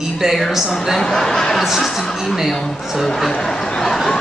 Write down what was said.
eBay or something. But it's just an email, so.